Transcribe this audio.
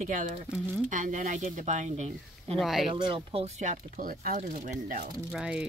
Together, and then I did the binding, and I put a little pull strap to pull it out of the window. Right.